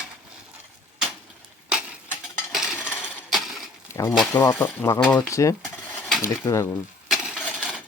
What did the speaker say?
এখন মশলা মাখানো হচ্ছে, দেখতে থাকুন।